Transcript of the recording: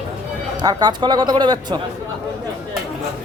আর কাঁচকলা কত করে বেচছো?